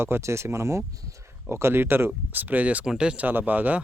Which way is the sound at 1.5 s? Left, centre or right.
Right.